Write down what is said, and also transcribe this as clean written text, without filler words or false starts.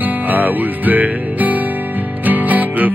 I was there. The